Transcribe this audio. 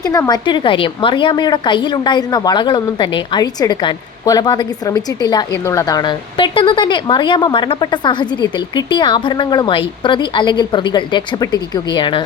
മറ്റൊരു കാര്യം, മറിയാമ്മയുടെ കയ്യിലുണ്ടായിരുന്ന വളകളൊന്നും തന്നെ അഴിച്ചെടുക്കാൻ കൊലപാതകി ശ്രമിച്ചിട്ടില്ല എന്നുള്ളതാണ്. പെട്ടെന്ന് തന്നെ മറിയാമ്മ മരണപ്പെട്ട സാഹചര്യത്തിൽ കിട്ടിയ ആഭരണങ്ങളുമായി പ്രതി അല്ലെങ്കിൽ പ്രതികൾ രക്ഷപ്പെട്ടിരിക്കുകയാണ്.